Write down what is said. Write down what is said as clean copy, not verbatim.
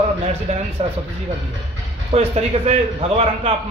महर्षि दयानंद सरस्वती जी का भी है। तो इस तरीके से भगवा रंग का।